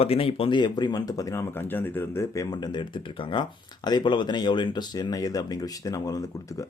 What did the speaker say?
பார்த்தீங்கன்னா இப்போ வந்து எவ்ரி மந்த் பார்த்தீங்கன்னா நமக்கு 5ஆம் தேதியிலிருந்து பேமெண்ட் வந்து எடுத்துகிட்டு இருக்காங்க. அதே போல் பார்த்தீங்கன்னா எவ்வளோ இன்ட்ரெஸ்ட், என்ன ஏது அப்படிங்கிற விஷயத்தை நம்ம வந்து கொடுத்து.